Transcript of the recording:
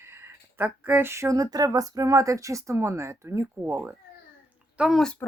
Таке, що не треба сприймати як чисту монету ніколи. В тому.